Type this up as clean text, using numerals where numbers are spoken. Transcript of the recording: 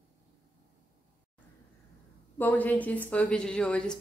Bom, gente, esse foi o vídeo de hoje.